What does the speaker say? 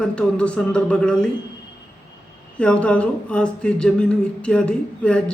ಅಂತ ಒಂದು ಸಂದರ್ಭಗಳಲ್ಲಿ ಯಾವುದಾದ್ರೂ ಆಸ್ತಿ, ಜಮೀನು ಇತ್ಯಾದಿ ವ್ಯಾಜ್ಯ.